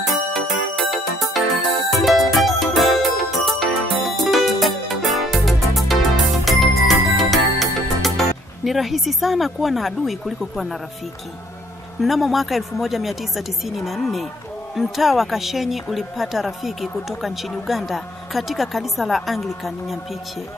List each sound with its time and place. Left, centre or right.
0.0 s music: centre
12.0 s a woman's voice: centre